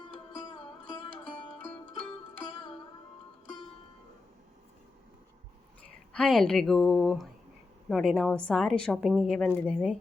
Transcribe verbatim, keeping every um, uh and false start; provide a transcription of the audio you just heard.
Hi ಎಲ್ರಿಗೂ. ನೋಡಿ, ನಾವು ಸಾರಿ ಶಾಪಿಂಗಿಗೆ ಬಂದಿದ್ದೇವೆ.